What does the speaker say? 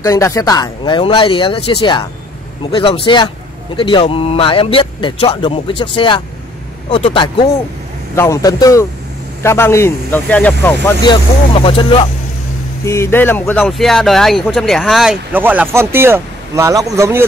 Kênh Đạt Xe Tải. Ngày hôm nay thì em sẽ chia sẻ một cái dòng xe, những cái điều mà em biết để chọn được một cái chiếc xe ô tô tải cũ dòng tấn tư K3000, dòng xe nhập khẩu Frontier cũ mà có chất lượng. Thì đây là một cái dòng xe đời 2002, nó gọi là Frontier và nó cũng giống như